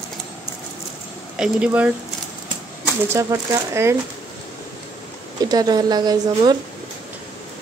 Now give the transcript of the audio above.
Angry bird, ମେଞ୍ଚା ଫଟକା and ଇଟା ରହେଲା guys ଆମର୍।